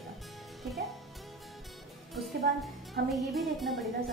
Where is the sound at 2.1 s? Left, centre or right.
Centre.